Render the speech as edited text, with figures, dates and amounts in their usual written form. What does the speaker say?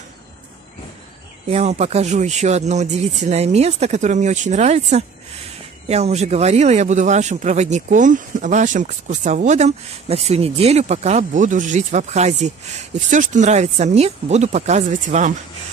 Я вам покажу еще одно удивительное место, которое мне очень нравится. Я вам уже говорила, я буду вашим проводником, вашим экскурсоводом на всю неделю, пока буду жить в Абхазии. И все, что нравится мне, буду показывать вам.